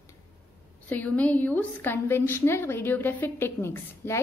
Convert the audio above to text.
So you may use conventional radiographic techniques like